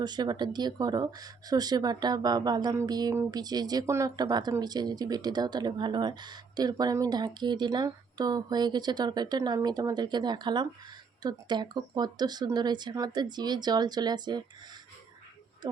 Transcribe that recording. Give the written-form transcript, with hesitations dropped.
সর্ষে বাটা দিয়ে করো, সর্ষে বাটা বা বাদাম বিচে, যে কোনো একটা বাদাম বিচে যদি বেটে দাও তাহলে ভালো হয়। তো এরপর আমি ঢাকিয়ে দিলাম। তো হয়ে গেছে তরকারিটা, নামিয়ে তোমাদেরকে দেখালাম। তো দেখো কত সুন্দর হয়েছে, আমার তো জিভে জল চলে আসে।